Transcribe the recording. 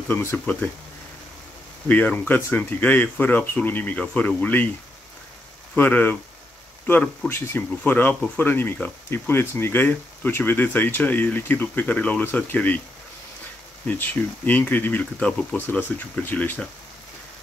Nu se poate. Îi aruncați în tigaie fără absolut nimic, fără ulei, fără, doar pur și simplu, fără apă, fără nimica. Îi puneți în tigaie, tot ce vedeți aici e lichidul pe care l-au lăsat chiar ei. Deci e incredibil cât apă pot să lasă ciupercile ăștia.